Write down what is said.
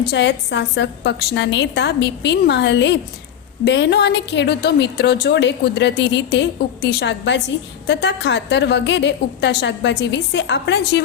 પંચાયત શાસક પક્ષના નેતા બિપિન મહલે બહેનો અને ખેડૂતો મિત્રો જોડે કુદરતી રીતે ઉગતી શાકભાજી તથા ખાતર વગેરે ઉગતા શાકભાજી વિશે આપણા જીવન.